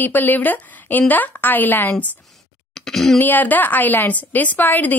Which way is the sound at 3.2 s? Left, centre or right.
Left.